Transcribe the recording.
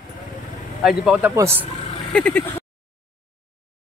Ay, di pa ako tapos.